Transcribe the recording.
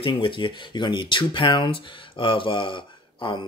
With you. You're gonna need 2 pounds of